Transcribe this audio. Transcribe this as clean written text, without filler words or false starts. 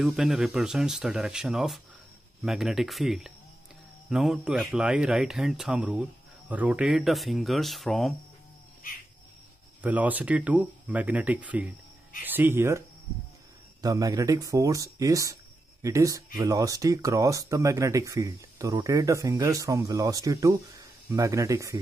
Blue pen represents the direction of magnetic field. Now to apply right hand thumb rule, rotate the fingers from velocity to magnetic field. See here, the magnetic force is velocity cross the magnetic field. So rotate the fingers from velocity to magnetic field.